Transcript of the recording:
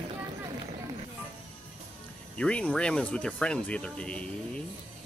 You're eating ramens with your friends the other day.